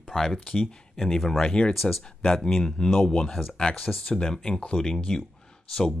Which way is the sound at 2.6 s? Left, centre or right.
Centre.